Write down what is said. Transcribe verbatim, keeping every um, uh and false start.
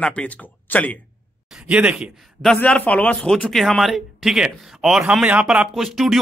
Page को। चलिए ये देखिए दस हजार फॉलोअर्स हो चुके हैं हमारे, ठीक है। और हम यहां पर आपको स्टूडियो।